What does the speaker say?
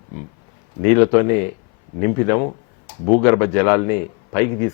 నీళ్ళతోని నింపినాము. భూగర్భ జలాల్ని పైకి.